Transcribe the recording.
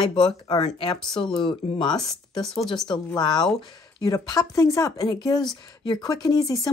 Book are an absolute must. This will just allow you to pop things up, and it gives your quick and easy,